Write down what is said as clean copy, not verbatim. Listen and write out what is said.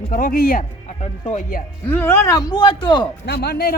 કરો કે યાર, આ ટંટો યાર. રમવું હતો. ના, માર નહીં.